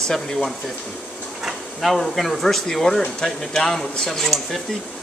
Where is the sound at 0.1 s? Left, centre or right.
Centre.